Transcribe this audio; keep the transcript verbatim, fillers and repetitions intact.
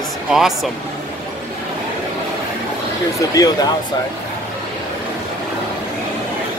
Awesome. Here's the view of the outside.